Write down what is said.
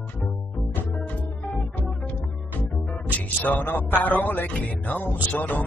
Ci sono parole che non sono.